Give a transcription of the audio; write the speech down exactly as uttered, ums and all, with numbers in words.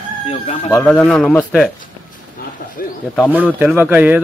బాలరాజన్న నమస్తే. ఈ తమ్ముడు తెలియక ఏదో.